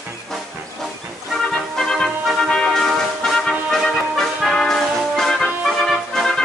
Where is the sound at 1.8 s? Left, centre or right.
Centre.